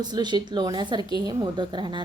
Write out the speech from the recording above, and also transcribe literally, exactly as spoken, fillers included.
लुसलुशीत लोण्यासारखे हे मोदक राहणार.